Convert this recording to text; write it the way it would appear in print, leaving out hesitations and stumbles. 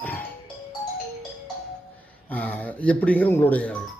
எப்படிங்கிற உங்களுடைய.